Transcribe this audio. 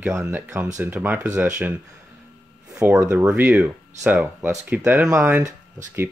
gun that comes into my possession for the review. So let's keep that in mind. Let's keep